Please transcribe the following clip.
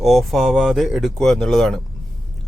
ഓഫാവാതെ എടുക്കുക എന്നുള്ളതാണ്.